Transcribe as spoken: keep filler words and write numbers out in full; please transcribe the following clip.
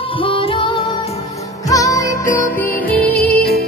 ঘৰৰ খাদ্যবিহীন।